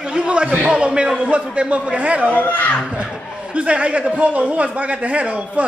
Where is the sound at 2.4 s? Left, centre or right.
Left.